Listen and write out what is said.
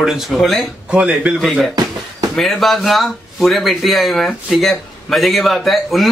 Audience को। खोले खोले बिल्कुल ठीक है। मेरे पास ना पूरे पेटी आए हुए हैं, ठीक है। मजे की बात है उनमें।